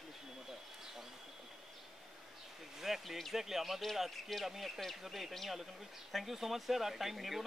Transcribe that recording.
সিনেমাটা বানানো খুব কঠিন। এক্স্যাক্টলি। আমাদের আজকের আমি একটা এপিসোডে এটা নিয়ে আলোচনা করি। Thank you so much sir, R time নেব।